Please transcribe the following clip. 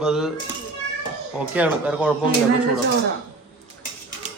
അത് ഓക്കെയാണ്, വേറെ കുഴപ്പമൊന്നുമില്ല. അപ്പൊ ചൂടാ. ചോറാ.